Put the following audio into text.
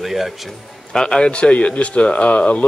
The action. I'd tell you just a little.